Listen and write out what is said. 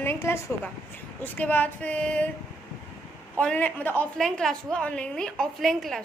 Online class होगा। उसके बाद फिर ऑनलाइन मतलब ऑफलाइन क्लास हुआ, ऑनलाइन नहीं ऑफलाइन क्लास।